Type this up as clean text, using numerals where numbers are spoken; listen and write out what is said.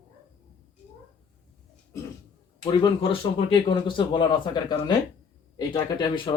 পরিবহন খরচ সম্পর্কে কোনো কিছু বলা না থাকার কারণে এই টাকাটি আমি।